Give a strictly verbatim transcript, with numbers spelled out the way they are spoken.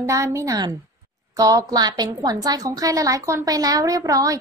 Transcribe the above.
ได้ไม่นาน ก็กลายเป็นขวัญใจของใครหลายๆคนไปแล้วเรียบร้อย